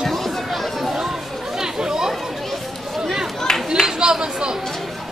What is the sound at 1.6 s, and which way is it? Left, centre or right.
Chatter, right.